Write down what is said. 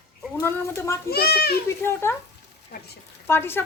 উনুনের মধ্যে মা কি করছে, কি পিঠে ওটা? পাটিসাপটা।